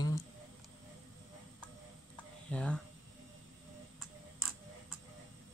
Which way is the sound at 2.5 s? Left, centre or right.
Centre.